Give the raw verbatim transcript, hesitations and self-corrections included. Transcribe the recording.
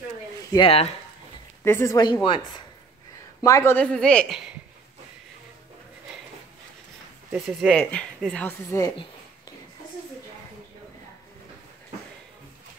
Yeah. This is what he wants. Michael, this is it. This is it. This house is it. This is the Jack and Jill bathroom.